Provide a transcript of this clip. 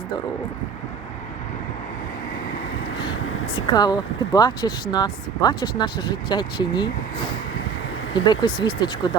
Дорогу. Цікаво, ти бачиш нас, бачиш наше життя чи ні? Ніби якусь вісточку дав.